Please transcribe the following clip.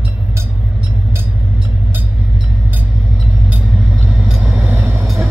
(no speech)